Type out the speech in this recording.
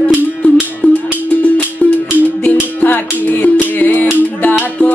দিন থাকিতে ডাকো।